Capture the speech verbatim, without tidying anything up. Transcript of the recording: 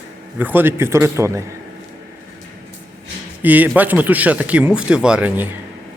Виходить півтори тони. І бачимо, тут ще такі муфти варені.